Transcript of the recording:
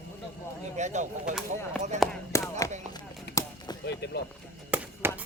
แพ้เจ้าเขาแบ่ง เฮ้ย เต็มรอบ